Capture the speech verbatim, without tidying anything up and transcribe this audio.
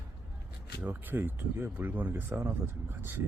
이렇게 이쪽에 물건을 이렇게 쌓아놔서 지금 같이.